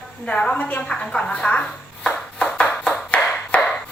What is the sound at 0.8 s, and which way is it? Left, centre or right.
Ping, centre.